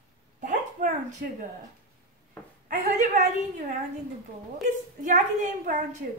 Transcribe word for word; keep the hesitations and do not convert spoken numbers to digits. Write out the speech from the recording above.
That's brown sugar. I heard it rattling around in the bowl. It's Yakadan brown sugar.